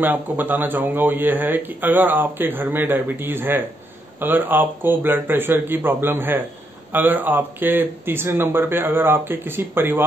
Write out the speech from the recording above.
मैं आपको बताना चाहूँगा वो ये है कि अगर आपके घर में डायबिटीज़ है, अगर आपको ब्लड प्रेशर की प्रॉब्लम है, अगर आपके तीसरे नंबर पे अगर आपके किसी परिवार।